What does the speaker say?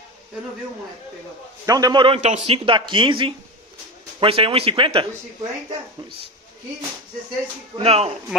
Eu não vi o moleque que pegou. Então demorou, então 5 dá 15. Com isso aí 1,50? 1,50, 15, 16, 50. Não,